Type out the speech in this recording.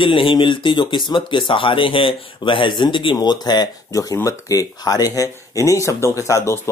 नहीं मिलती जो किस्मत के सहारे हैं, वह जिंदगी मौत है जो हिम्मत के हारे हैं। इन्हीं शब्दों के साथ दोस्तों।